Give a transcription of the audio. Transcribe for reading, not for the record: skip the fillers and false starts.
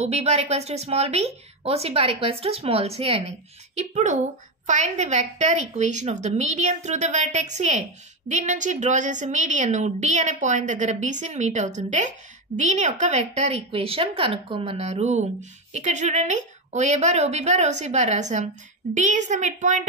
OB bar equals to small b, OC bar equals to small c అయినాయి. ఇప్పుడు find the vector equation of the median through the vertex A. దీని నుంచి draw చేసే median D అనే point దగ్గర బీసీని meet అవుతుంటే దీని యొక్క వెక్టర్ ఈక్వేషన్ కనుక్కోమన్నారు. ఇక్కడ చూడండి, OA bar, OB bar, OC bar రాసాం. D is the mid point.